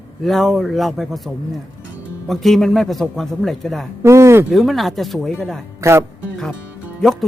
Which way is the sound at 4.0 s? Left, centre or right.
Right.